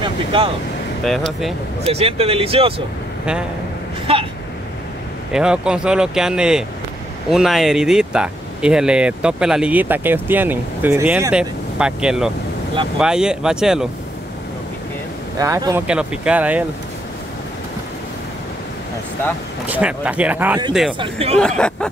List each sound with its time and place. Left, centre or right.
0.0 s vehicle: right
1.0 s speech: centre
1.9 s speech: right
5.3 s speech: centre
15.3 s speech: centre
19.7 s speech: centre
21.0 s speech: right
21.4 s speech: centre